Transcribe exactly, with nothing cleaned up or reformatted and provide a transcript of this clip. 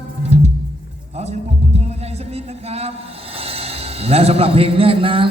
ขอเสียงปรบมือเป็นกำลังใจสักนิดนะครับ และสำหรับเพลงแรกนั้น